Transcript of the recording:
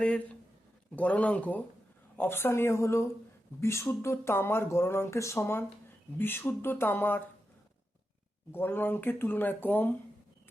গলনাঙ্ক। Option A হলো বিশুদ্ধ তামার গলনাঙ্কের সমান, বিশুদ্ধ তামার গলনাঙ্কের তুলনায় কম।